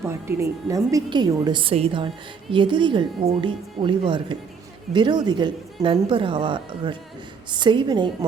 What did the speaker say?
வழிபாட்டினை நம்பிக்கையோடு செய்தால் எதிரிகள் ஓடி ஒளிவார்கள், விரோதிகள் நண்பராவார்கள். செய்வினை.